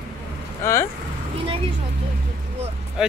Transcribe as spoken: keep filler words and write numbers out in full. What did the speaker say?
А? Ненавижу вот этот вот. А.